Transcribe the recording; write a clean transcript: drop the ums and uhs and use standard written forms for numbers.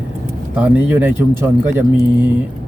ตอนนี้อยู่ในชุมชนก็จะมี